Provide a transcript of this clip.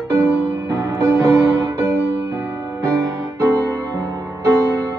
(no speech)